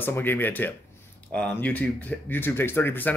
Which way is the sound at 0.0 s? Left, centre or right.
Left.